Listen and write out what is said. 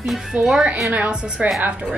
Before, and I also spray it afterwards.